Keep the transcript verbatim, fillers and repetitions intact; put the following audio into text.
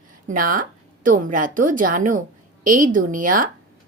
না, তোমরা তো জানো এই দুনিয়া।